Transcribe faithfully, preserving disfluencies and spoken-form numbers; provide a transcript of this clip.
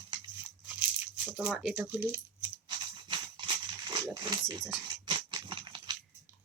প্রথমে এটা খুলি। সিজার।